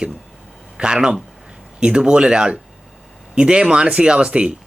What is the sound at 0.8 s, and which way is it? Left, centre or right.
Speech, centre.